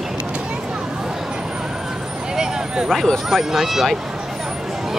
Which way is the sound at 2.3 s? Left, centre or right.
Centre.